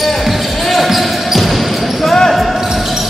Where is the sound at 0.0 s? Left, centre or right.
Centre.